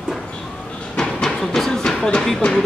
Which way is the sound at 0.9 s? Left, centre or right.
Centre.